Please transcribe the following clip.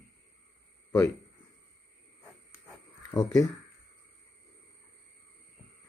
Pi. Okay.